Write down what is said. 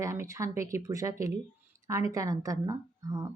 आम्ही छानपैकी पूजा केली आणि त्यानंतरनं.